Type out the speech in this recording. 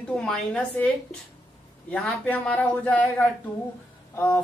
-8, यहाँ पे हमारा हो जाएगा 2।